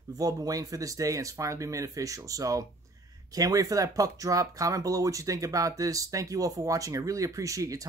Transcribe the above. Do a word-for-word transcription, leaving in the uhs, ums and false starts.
We've all been waiting for this day, and it's finally been made official. So, can't wait for that puck drop. Comment below what you think about this. Thank you all for watching. I really appreciate your time.